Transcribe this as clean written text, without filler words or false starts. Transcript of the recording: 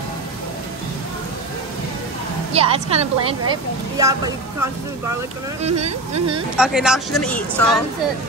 Yeah, it's kind of bland, right? Yeah, but you can see the garlic in it. Okay, now she's going to eat, so. Time to